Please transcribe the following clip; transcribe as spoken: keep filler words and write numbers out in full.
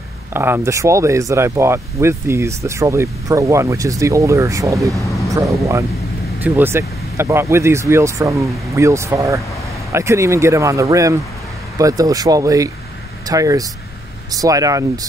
Um, the Schwalbes that I bought with these, the Schwalbe Pro one, which is the older Schwalbe Pro one tubeless that I bought with these wheels from Wheelsfar, I couldn't even get them on the rim, but those Schwalbe tires slide on.